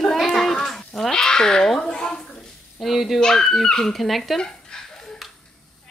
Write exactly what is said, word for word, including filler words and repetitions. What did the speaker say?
Lights. Well, that's cool. And you do, you can connect them?